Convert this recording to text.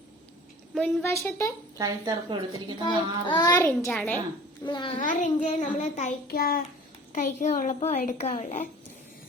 മുൻവശത്തെ കഴുത്തിറക്കം എടുത്തിരിക്കുന്നത് 6 ഇഞ്ചാണ്. നമ്മൾ 6 ഇഞ്ച് നമ്മൾ തയ്ക്കാനുള്ളപ്പോൾ എടുക്കാനുള്ളത്.